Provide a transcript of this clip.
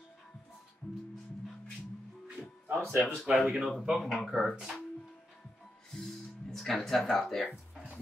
Honestly, I'm just glad we can open Pokemon cards. It's kind of tough out there.